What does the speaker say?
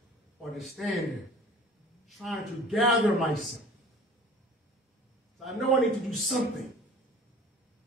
Or to stand there, trying to gather myself. So I know I need to do something.